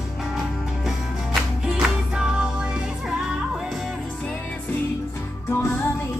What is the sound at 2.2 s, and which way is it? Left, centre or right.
Music, centre.